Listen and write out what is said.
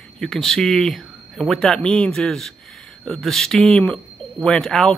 You can see, and what that means is the steam went out.